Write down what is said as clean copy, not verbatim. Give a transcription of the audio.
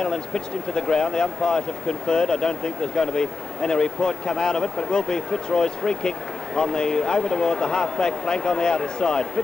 Netherlands pitched him to the ground. The umpires have conferred. I don't think there's going to be any report come out of it, but it will be Fitzroy's free kick on the over toward the half-back flank on the outer side.